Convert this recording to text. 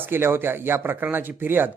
केल्या होत्या. या प्रकरणाची फिर्याद.